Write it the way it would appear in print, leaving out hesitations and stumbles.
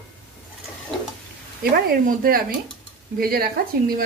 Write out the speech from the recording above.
এবার এর মধ্যে আমি ভেজে রাখা চিংড়ি মাছ।